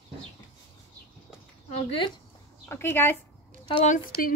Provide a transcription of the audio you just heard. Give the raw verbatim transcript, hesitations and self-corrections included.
All good? Okay guys, how long's it been?